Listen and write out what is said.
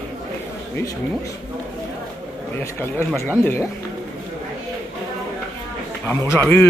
¿Veis? Seguimos. Hay escaleras más grandes, ¿eh? Vamos a ver.